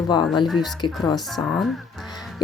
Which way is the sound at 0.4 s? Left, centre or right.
Centre.